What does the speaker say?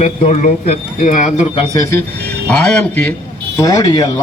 పెద్దోళ్ళు అందరూ కలిసేసి ఆయంకి తోడియల్ల.